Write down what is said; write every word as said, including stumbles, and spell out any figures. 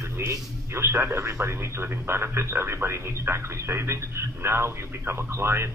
You need. You said everybody needs living benefits, everybody needs tax-free savings. Now you become a client.